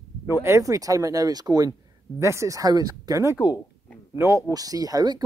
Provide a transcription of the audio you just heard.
No, every time right now it's going, this is how it's gonna go. Not we'll see how it goes.